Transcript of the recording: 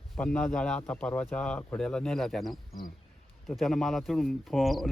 50 जाळ्या आता परवाच्या खोड्याला नेल्या त्यानं. तर त्यानं मला तिथून.